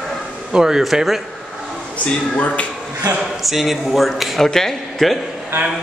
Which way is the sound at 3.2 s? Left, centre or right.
Centre.